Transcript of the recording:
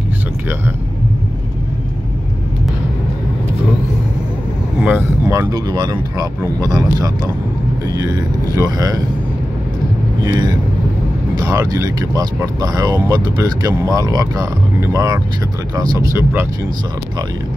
की संख्या है। तो मैं मांडू के बारे में थोड़ा आप लोगों को बताना चाहता हूँ। ये जो है ये धार जिले के पास पड़ता है और मध्य प्रदेश के मालवा का निमाड़ क्षेत्र का सबसे प्राचीन शहर था ये।